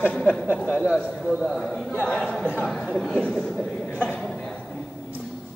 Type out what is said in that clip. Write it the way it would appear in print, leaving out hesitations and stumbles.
I know, I should slow down. Yeah.